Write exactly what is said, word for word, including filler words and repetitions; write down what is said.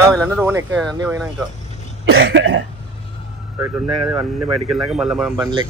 వీళ్ళందరూ ఓన్ ఎక్క అన్నీ పోయినాక. సో ఇట్లా ఉన్నాయి కదా, ఇవన్నీ బయటికి వెళ్ళాక మళ్ళీ మనం బండ్లు.